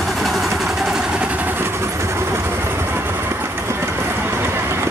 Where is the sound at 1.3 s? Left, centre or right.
Right.